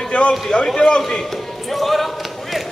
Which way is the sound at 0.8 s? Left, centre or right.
Left.